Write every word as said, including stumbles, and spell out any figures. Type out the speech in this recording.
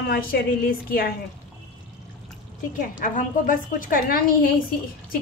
Moisture release किया है। ठीक है, अब हमको बस कुछ करना नहीं है, इसी।